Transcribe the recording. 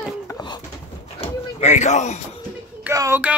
There you go. Go, go.